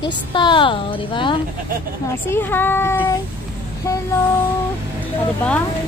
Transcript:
Artista, o, di ba? Say hi. Hello. O, di ba?